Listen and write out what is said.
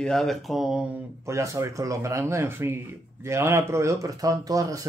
Con, pues ya sabéis, con los grandes, en fin, llegaban al proveedor, pero estaban todas reservadas.